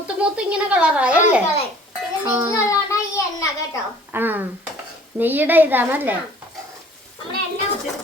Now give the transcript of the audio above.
മൂത്ത് മൂത്ത് ഇങ്ങനെ കളറായല്ലേ? പിന്നെ നെയ്യുള്ളോണ്ടാ ഈ എണ്ണ കേട്ടോ. ആ, നെയ്യുടെ ഇതാണല്ലേ? നമ്മുടെ എണ്ണ.